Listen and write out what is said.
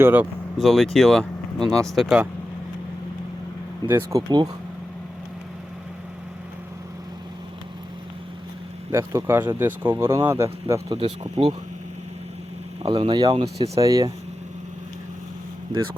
Вчора залетіла до нас така дископлуг. Дехто каже дискооборона, дехто дископлуг. Але в наявності це є диско.